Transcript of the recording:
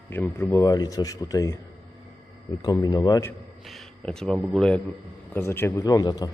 Będziemy próbowali coś tutaj wykombinować. Ja chcę wam w ogóle pokazać, jak wygląda to.